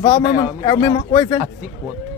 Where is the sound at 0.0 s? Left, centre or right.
Centre.